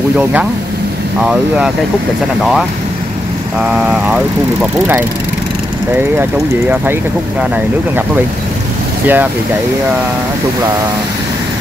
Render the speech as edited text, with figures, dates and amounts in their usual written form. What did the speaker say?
Video ngắn ở cái khúc đèn xanh đèn đỏ ở khu nghiệp Hòa Phú này để cho quý vị thấy cái khúc này nước nó ngập quý vị. Xe thì chạy nói chung là.